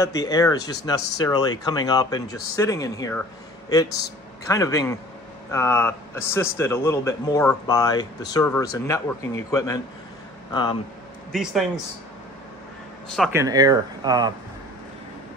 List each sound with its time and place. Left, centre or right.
0.0 s a man's voice: centre
4.5 s a man's voice: centre
13.1 s speech: centre